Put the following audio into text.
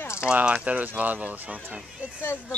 Wow, I thought it was volleyball this whole time. It says the